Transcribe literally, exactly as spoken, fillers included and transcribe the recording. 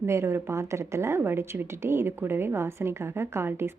வேற ஒரு பாத்திரத்தில் வடித்து விட்டுட்டு இது கூடவே வாசனைக்காக கால் டீஸ்பூன்.